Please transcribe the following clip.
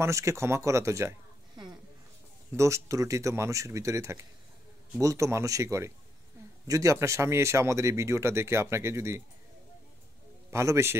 মানুষকে ক্ষমা করা তো যায়, হ্যাঁ। দোষ ত্রুটি তো মানুষের ভিতরে থাকে, ভুল তো মানুষই করে। যদি আপনার স্বামী এসে আমাদের এই ভিডিওটা দেখে আপনাকে যদি ভালোবেসে।